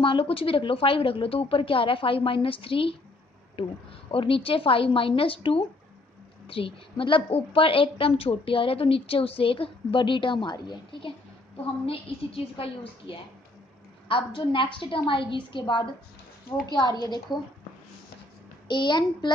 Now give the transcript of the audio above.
मान लो कुछ भी रख लो, 5 रख लो, तो ऊपर क्या आ रहा है 5 - 3 2 और नीचे 5 - 2 3, मतलब ऊपर एक टर्म छोटी आ रही है तो नीचे उससे एक बड़ी टर्म आ रही है, ठीक है। तो हमने इसी चीज़ का यूज़ किया है। अब जो नेक्स्ट टर्म आएगी इसके बाद वो क्या आ रही है, देखो an।